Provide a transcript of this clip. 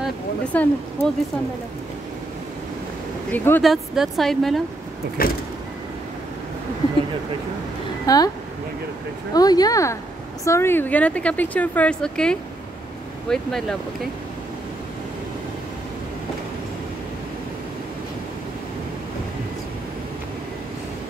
This one, hold this one, my love. You go that side, my love. Okay. You want to get a picture? Huh? You want to get a picture? Oh yeah. Sorry, we're gonna take a picture first, okay? Wait, my love, okay?